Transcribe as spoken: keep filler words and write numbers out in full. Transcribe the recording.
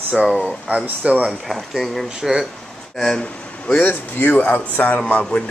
So I'm still unpacking and shit. And look at this view outside of my window.